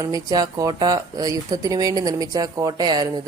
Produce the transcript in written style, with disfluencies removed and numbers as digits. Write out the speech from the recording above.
നിർമ്മിച്ച കോട്ട, യുദ്ധത്തിനു വേണ്ടി നിർമ്മിച്ച കോട്ടയായിരുന്നു ഇത്.